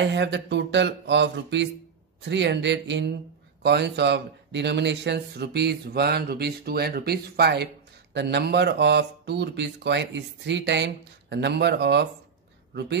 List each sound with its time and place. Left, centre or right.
0.1 s speech: right